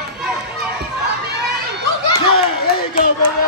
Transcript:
Yeah, there you go, baby.